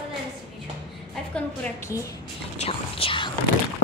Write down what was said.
Galera, esse vídeo vai ficando por aqui. Tchau, tchau.